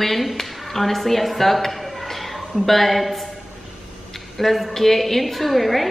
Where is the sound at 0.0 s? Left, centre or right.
Centre.